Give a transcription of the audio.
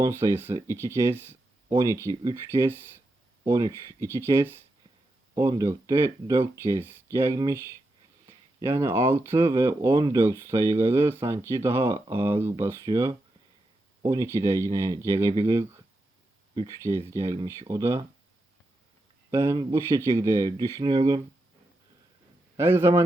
10 sayısı 2 kez, 12 3 kez, 13 2 kez, 14 de 4 kez gelmiş. Yani 6 ve 14 sayıları sanki daha ağır basıyor. 12 de yine gelebilir. 3 kez gelmiş o da. Ben bu şekilde düşünüyorum. Her zaman.